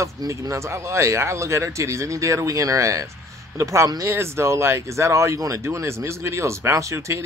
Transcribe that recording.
Nicki Minaj. I look at her titties any day of the week in her ass. But the problem is, though, like, is that all you're going to do in this music video is bounce your titties?